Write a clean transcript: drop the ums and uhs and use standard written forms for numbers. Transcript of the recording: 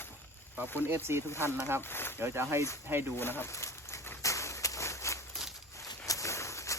ขอบคุณ FC ทุกท่านนะครับ เดี๋ยวจะให้ดูนะครับ